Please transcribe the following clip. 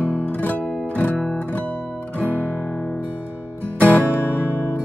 (no speech)